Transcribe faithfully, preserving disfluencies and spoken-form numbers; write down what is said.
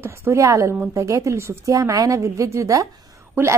تحصلي على المنتجات اللي شفتيها معانا في الفيديو ده.